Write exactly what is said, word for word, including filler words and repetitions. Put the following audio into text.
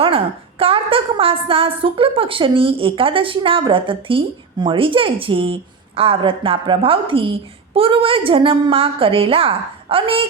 પણ કારતક માસના શુક્લ પક્ષની એકાદશીના વ્રતથી મળી જાય છે. આ વ્રતના પ્રભાવથી પૂર્વ જન્મમાં કરેલા અનેક